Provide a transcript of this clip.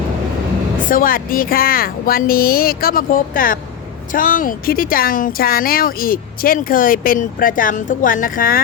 สวัสดีค่ะ วันนี้ก็มาพบกับช่องคิตตี้จังชาแนลอีก เช่นเคยเป็นประจำทุกวันนะคะ